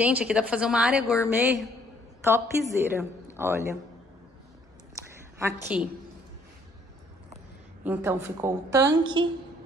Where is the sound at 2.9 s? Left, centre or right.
Centre.